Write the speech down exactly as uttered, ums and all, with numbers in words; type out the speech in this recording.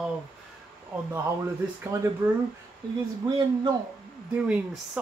On the whole of this kind of brew, because we're not doing.